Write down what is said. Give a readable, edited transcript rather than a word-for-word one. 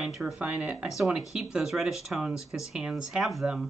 To refine it. I still want to keep those reddish tones because hands have them.